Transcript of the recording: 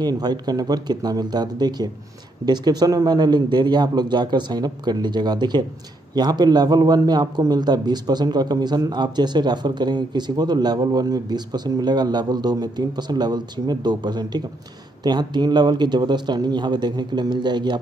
Invite करने पर कितना मिलता है। तो देखिए डिस्क्रिप्शन में मैंने लिंक दे दिया, आप लोग जाकर साइन अप कर लीजिएगा। देखिए यहाँ पे लेवल 1 में आपको मिलता है 20% का कमीशन। आप जैसे रेफ़र करेंगे किसी को तो लेवल 1 में 20% मिलेगा, लेवल 2 में 3%, लेवल 3 में 2%, ठीक है। तो यहाँ 3 लेवल की ज़बरदस्त अर्निंग यहाँ पे देखने के लिए मिल जाएगी।